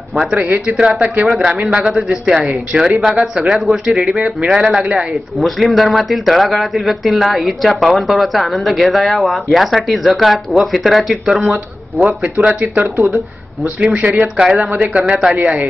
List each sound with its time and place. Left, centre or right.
0.3 s a man's voice: centre
4.4 s a man's voice: centre
5.1 s speech: centre
12.2 s a man's voice: centre
14.1 s a man's voice: centre